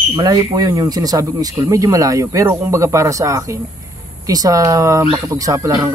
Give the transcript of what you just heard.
Malayo po yun yung sinasabi kong school. Medyo malayo. Pero kumbaga para sa akin, kaysa makipagsapalaran.